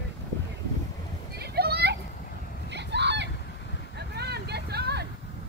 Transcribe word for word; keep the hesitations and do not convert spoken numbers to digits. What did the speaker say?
Did you do it? Get on! Everyone, get on!